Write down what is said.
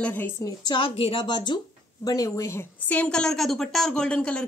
है इसमें, चाक घेरा बाजू बने हुए हैं, सेम कलर का दुपट्टा और गोल्डन कलर।